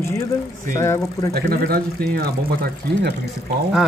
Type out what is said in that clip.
Sim. Sai água por aqui. É que na verdade tem a bomba tá aqui, né, a principal. Ah,